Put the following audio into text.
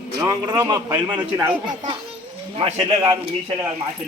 ఏమనుకుంటున్నావు? మా file man వచ్చి నాకు మా చెల్లె కాదు, మీ చెల్లె కాదు, మా చెల్లె.